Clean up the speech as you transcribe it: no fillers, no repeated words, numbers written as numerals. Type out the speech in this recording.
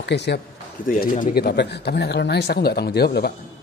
Oke, siap. Gitu ya. Jadi nanti kita prank. Tapi kalau nangis aku nggak tanggung jawab loh, Pak.